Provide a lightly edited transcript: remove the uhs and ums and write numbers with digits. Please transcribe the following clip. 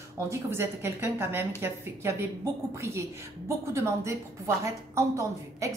On dit que vous êtes quelqu'un quand même qui avait beaucoup prié, beaucoup demandé pour pouvoir être entendu,